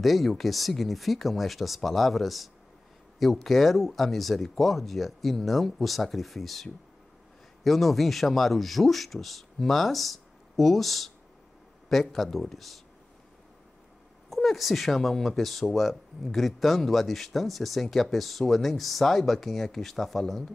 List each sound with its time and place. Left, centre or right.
0.0 s speech: centre
14.3 s speech: centre